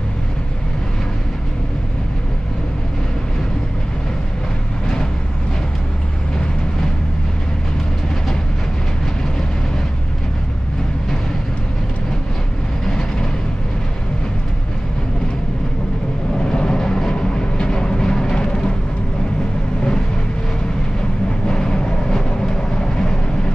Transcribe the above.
(no speech)